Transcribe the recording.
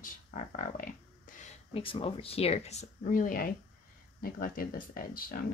Far, far away. Make some over here because really I neglected this edge. So I'm